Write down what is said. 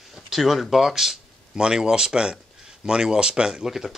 200 bucks, money well spent. Money well spent. Look at the